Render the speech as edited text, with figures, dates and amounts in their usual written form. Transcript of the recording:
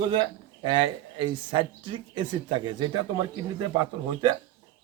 যে এই citric acid থাকে, যেটা তোমার কিডনিতে পাথর হইতে।